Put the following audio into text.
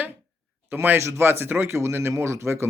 то майже 20 років вони не можуть виконати.